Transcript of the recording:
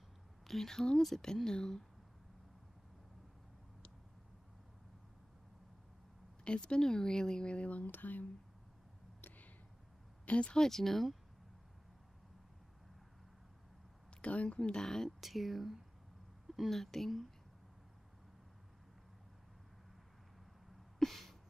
I mean, how long has it been now? It's been a really, really long time. And it's hard, you know? Going from that to nothing.